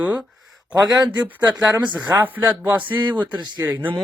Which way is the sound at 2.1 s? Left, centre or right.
Right.